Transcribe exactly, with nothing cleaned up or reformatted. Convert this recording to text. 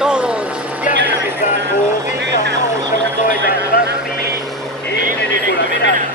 Todos. Janez izango hogeita hamabost segundo eta zazpi Ene Nikola, beraz.